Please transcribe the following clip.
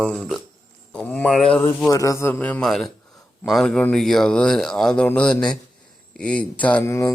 മഴ അറിയിപ്പ് ഓരോ സമയം മാറിക്കൊണ്ടിരിക്കുക. അതുകൊണ്ട് തന്നെ ഈ ചാനൽ.